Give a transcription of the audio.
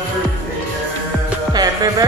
Happy